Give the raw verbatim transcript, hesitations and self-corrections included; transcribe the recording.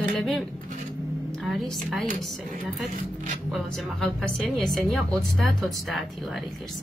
არის აი ესენი, ნახეთ, ყველაზე მაღალფასიანი ესენია ოცდაათ ოცდაათი ლარი ღირს.